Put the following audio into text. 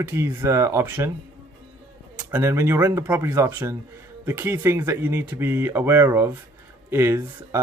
Properties option, and then when you're in the properties option, the key things that you need to be aware of is